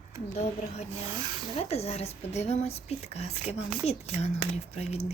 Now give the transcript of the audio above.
Доброго дня! Давайте зараз подивимось підказки вам від янголів-провідників.